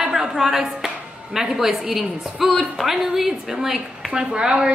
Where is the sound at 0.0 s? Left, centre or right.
Centre.